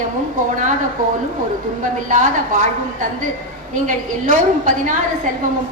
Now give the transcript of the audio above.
கோணாத கோலும் ஒரு துன்பமில்லாத வாழ்வும் தந்து நீங்கள் எல்லோரும் 16 செல்வமும்.